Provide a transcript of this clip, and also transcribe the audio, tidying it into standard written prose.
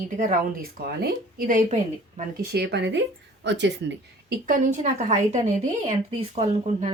నీట్గా రౌండ్ తీసుకోవాలి. ఇది అయిపోయింది, మనకి షేప్ అనేది వచ్చేసింది. ఇక్కడ నుంచి నాకు హైట్ అనేది ఎంత తీసుకోవాలనుకుంటున్నాను.